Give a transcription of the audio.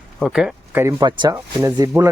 Okay, കരിമ്പച്ച, പിന്നെ സിബുള്ള.